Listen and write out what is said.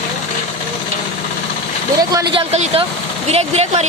Break मार लीजिए uncle जी, तो ब्रेक ब्रेक मारिए।